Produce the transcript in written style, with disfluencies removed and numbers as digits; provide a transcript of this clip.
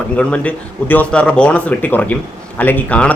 Government ഉദ്യോഗസ്ഥരുടെ bonus വെട്ടിക്കുറയ്ക്കും, അല്ലെങ്കിൽ.